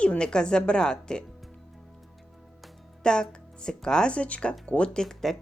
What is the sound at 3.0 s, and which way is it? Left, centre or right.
Speech, centre.